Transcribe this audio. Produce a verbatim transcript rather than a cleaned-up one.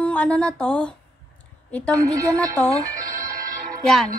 Ano na to, itong video na to, yan.